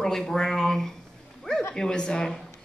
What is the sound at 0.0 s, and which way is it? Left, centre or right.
Speech, centre.